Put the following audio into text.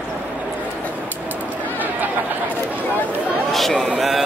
Showing mad.